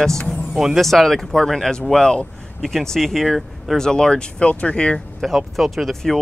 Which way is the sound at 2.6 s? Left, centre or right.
Centre.